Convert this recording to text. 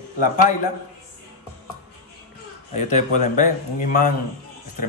La paila. Ahí ustedes pueden ver un imán.